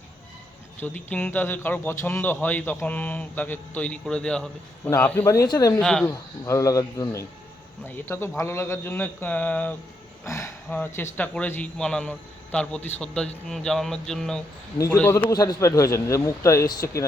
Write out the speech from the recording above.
যদি কিনতে আসে, কারো পছন্দ হয়, তখন তাকে তৈরি করে দেওয়া হবে। মানে আপনি বানিয়েছেন এমনি? হ্যাঁ। শুধু ভালো লাগার জন্যই? না, এটা তো ভালো লাগার জন্যে চেষ্টা করেছি বানানোর, তার প্রতি শ্রদ্ধা জানানোর জন্যও। করেছি। নিজে কতটুকু স্যাটিসফাইড হয়েছেন যে মুখটা এসছে কিনা?